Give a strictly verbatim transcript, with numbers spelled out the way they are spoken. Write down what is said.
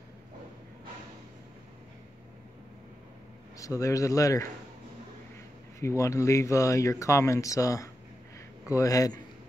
So there's a letter. If you want to leave uh, your comments, uh, go ahead.